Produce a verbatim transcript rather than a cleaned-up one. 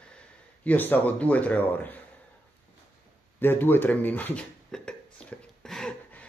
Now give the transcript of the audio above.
Io stavo due o tre ore, due o tre minuti.